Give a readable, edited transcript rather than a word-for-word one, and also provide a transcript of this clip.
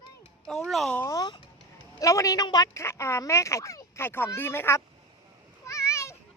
เอาเหรอ แล้ววันนี้น้องบอสขายแม่ขายของดีไหมครับ